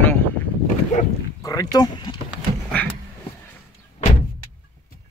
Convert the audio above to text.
No. ¿Correcto?